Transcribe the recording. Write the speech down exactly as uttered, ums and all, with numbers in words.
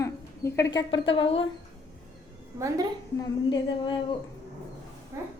ಈ ಕಡೆಗೆ ಯಾಕೆ ಬರ್ತಾವ ಅವು? ಬಂದ್ರೆ? ನಮ್ಮ ಮುಂದೆ ಅದಾವ ಅವು. ಹಾಂ.